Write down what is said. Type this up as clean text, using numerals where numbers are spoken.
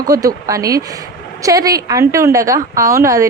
నాకొద్దు అని చెర్రీ అంటూ ఉండగా, అవును అది.